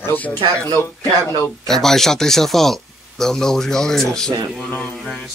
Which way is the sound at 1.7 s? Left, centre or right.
Centre.